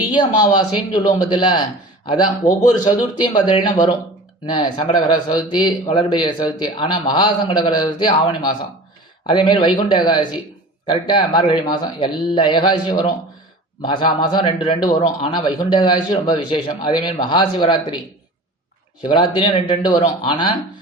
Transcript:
பெரிய அமாவாசைன்னு சொல்லுவோம் பத்தில, அதான் ஒவ்வொரு சதுர்த்தியும் பார்த்தீங்கன்னா வரும். என்ன சங்கடகர சதுர்த்தி, வளர்பிறை சதுர்த்தி. ஆனால் மகா சங்கடகர சதுர்த்தி ஆவணி மாதம். அதேமாரி வைகுண்ட ஏகாதசி கரெக்டாக மார்கழி மாதம். எல்லா ஏகாதசியும் வரும். மாதம் மாதம் ரெண்டு ரெண்டு வரும். ஆனால் வைகுண்ட ஏகாதசி ரொம்ப விசேஷம். அதேமாரி மகா சிவராத்திரி, சிவராத்திரியும் ரெண்டு ரெண்டு வரும். ஆனால்